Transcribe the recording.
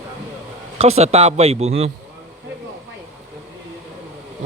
เขาสตาร์ฟไว้บ่ฮึ